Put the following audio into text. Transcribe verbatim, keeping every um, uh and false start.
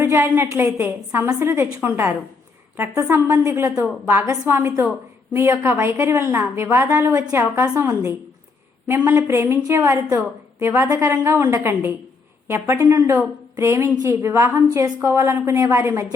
జారినట్లయితే సమస్యలు తెచ్చుకుంటారు. రక్త సంబంధికులతో, భాగస్వామితో మీ యొక్క వైఖరి వలన వివాదాలు వచ్చే అవకాశం ఉంది. మిమ్మల్ని ప్రేమించే వారితో వివాదకరంగా ఉండకండి. ఎప్పటి నుండో ప్రేమించి వివాహం చేసుకోవాలనుకునే వారి మధ్య.